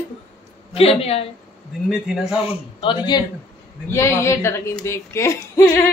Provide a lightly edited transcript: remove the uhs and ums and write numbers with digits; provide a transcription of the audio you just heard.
के नहीं आए। दिन में थी ना साबुन। और ये डर गई देख के।